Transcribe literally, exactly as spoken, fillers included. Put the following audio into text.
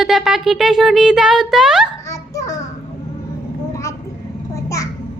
তোতা পাখিটা শুনিয়ে দাও তো।